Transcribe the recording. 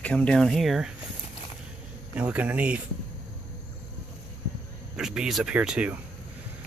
Come down here and look underneath. There's bees up here too.